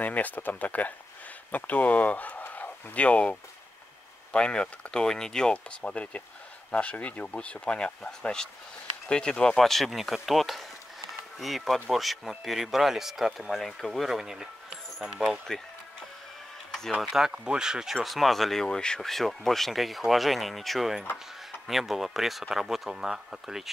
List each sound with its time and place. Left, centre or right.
0.0 s speech: left
9.6 s speech: centre
17.0 s speech: centre
17.5 s speech: centre